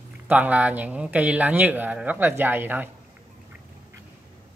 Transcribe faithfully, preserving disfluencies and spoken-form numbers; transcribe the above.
Toàn là những cây lá nhựa rất là dày thôi.